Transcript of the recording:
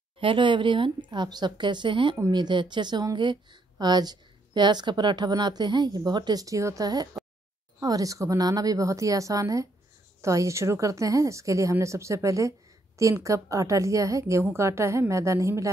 Hello everyone, आप सब कैसे हैं? उम्मीद है अच्छे से होंगे। आज प्याज का पराठा बनाते हैं, ये बहुत टेस्टी होता है और इसको बनाना भी बहुत ही आसान है। तो आइए शुरू करते हैं। इसके लिए हमने सबसे पहले 3 कप आटा लिया है, गेहूं का आटा है, मैदा नहीं मिलाया।